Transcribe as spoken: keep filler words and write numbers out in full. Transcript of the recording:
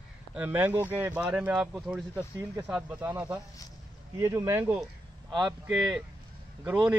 Mango के बारे में आपको थोड़ी सी तफसील के साथ बताना था कि ये जो मैंगो आपके ग्रो नहीं।